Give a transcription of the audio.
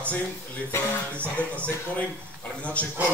לסדר את הסקטורים על מנת שכל